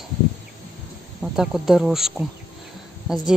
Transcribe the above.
Вот так вот дорожку. А здесь